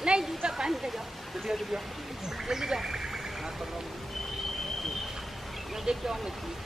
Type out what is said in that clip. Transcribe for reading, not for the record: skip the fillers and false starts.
नहीं, जूता पहन के जाओ। जल्दी आओ, जल्दी आओ। जल्दी जाओ। मैं देख के आऊँ मछली।